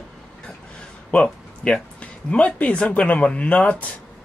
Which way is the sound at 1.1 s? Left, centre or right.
Centre.